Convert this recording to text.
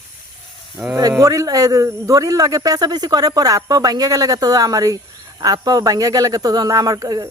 গড়ির দড়ির লাগে পেঁচাপেচি করে, পরে হাত পাও ভাঙ্গে গেলে তো আমার এই হাত পাও ভাঙ্গে গেলে তো আমার।